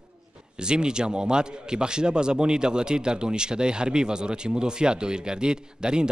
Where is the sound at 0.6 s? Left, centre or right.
Right.